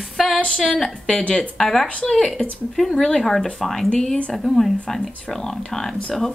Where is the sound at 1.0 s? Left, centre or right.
Left.